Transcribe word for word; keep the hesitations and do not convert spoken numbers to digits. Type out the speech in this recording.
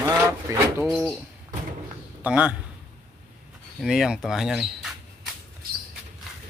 Pintu tengah. Ini yang tengahnya nih.